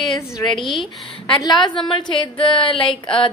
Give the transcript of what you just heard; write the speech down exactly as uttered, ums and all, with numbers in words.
Is ready at last. നമ്മൾ ചെയ്ത് like.